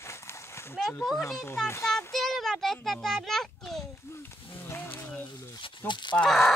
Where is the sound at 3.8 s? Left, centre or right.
Left.